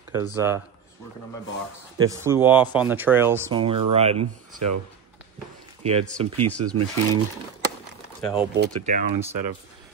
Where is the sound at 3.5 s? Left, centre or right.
Centre.